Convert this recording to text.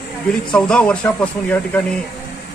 गेली 14 वर्षापासून या ठिकाणी.